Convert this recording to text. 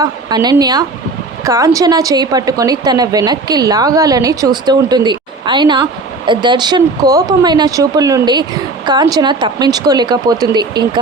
అనన్య కాంచన చేయి పట్టుకొని తన వెనక్కి లాగాలని చూస్తూ ఉంటుంది. అయినా దర్శన్ కోపమైన చూపుల నుండి కాంచన తప్పించుకోలేకపోతుంది. ఇంకా.